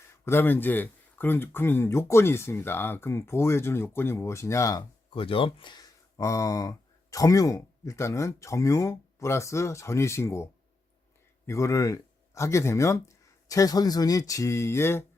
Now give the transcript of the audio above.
그 다음에 이제 그런 요건이 있습니다. 그럼 보호해주는 요건이 무엇이냐 그거죠. 점유, 일단은 점유 플러스 전위신고, 이거를 하게 되면 최선순위 지위의